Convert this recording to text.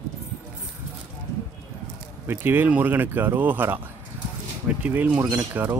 வெற்றிவேல் முருகனுக்கு அரோகரா. வெற்றிவேல் முருகனுக்கு.